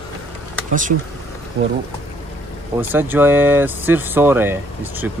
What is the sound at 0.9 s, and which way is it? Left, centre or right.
Speech, right.